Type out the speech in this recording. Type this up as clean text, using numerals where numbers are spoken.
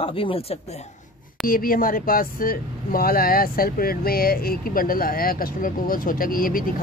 भी मिल सकता है। ये भी हमारे पास माल आया है, सेल्फ रेट में है, एक ही बंडल आया है। कस्टमर को सोचा कि ये भी दिखा।